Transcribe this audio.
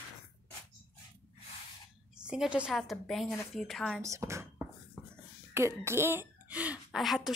I think I just have to bang it a few times. Good, get. I have to.